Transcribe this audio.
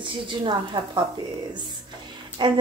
You do not have puppies. And